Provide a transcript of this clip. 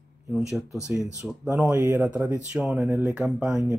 In un certo senso. Da noi era tradizione nelle campagne.